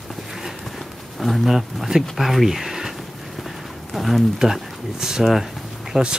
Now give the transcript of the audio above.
And I think Barry. And it's plus.